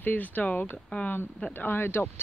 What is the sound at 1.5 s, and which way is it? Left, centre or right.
Speech, left.